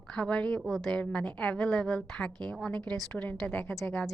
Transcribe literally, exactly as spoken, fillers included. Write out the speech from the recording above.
খাবারই ওদের মানে অ্যাভেলেবেল থাকে। অনেক রেস্টুরেন্টে দেখা যায়। গাজী।